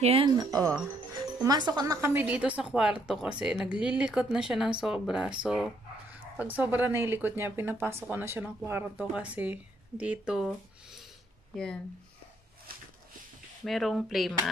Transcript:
Yan, oh. Pumasok na kami dito sa kwarto kasi naglilikot na siya ng sobra. So, pag sobra na yung likot niya, pinapasok ko na siya ng kwarto kasi dito, yan. Merong playmat.